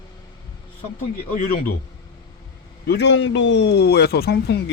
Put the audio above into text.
선풍기 요 정도에서 선풍기.